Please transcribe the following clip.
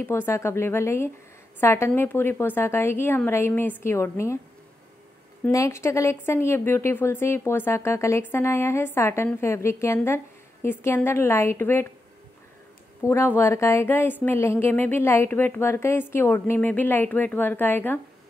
पोशाक अवेलेबल है। ये साटन में पूरी पोशाक आएगी, हमराई में इसकी ओढ़नी है। नेक्स्ट कलेक्शन, ये ब्यूटीफुल सी पोशाक का कलेक्शन आया है साटन फैब्रिक के अंदर। इसके अंदर लाइट वेट पूरा वर्क आएगा। इसमें लहंगे में भी light weight work है, इसकी ओढ़नी में भी light weight work आएगा।